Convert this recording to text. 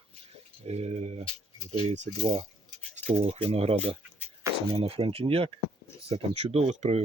Здається, два столових винограда саме на фронтіньяк. Все там чудово.